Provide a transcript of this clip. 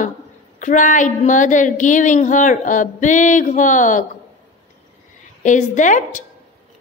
Cried Mother, giving her a big hug. Is that?